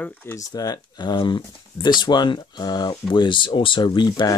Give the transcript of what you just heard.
Is that this one was also rebadged.